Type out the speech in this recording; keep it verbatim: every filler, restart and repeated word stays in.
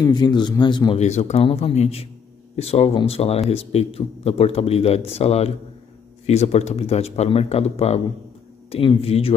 Bem-vindos mais uma vez ao canal novamente. Pessoal, vamos falar a respeito da portabilidade de salário. Fiz a portabilidade para o Mercado Pago. Tem vídeo.